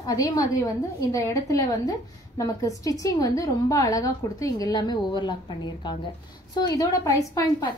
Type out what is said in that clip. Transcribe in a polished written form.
அதே மாதிரி வந்து இந்த இடத்துல வந்து நமக்கு ஸ்டிச்சிங் வந்து ரொம்ப அழகா கொடுத்து இங்க எல்லாமே ஓவர்லாக் பண்ணியிருக்காங்க. ஸோ இதோட பிரைஸ் பாயிண்ட்.